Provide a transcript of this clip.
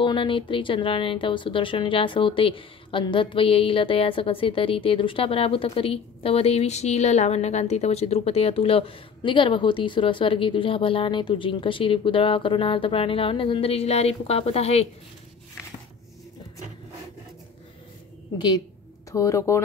कोण नेत्री चंद्राने तव सुदर्शन जास होते. अंधत्व येईल तयास कसे तरी ते दृष्टा पराभूत करी तव देवी शील लावण्यकांती तव चिद्रूपते अतुल. निगर्भ होती सुरस्वर्गी तुझ्या भलाने तू जिंकशी रिपुदळा करुणार्थ प्राणी लावण्य सुंदरी जिला रिपु कापत आहे. गे थोर कोण.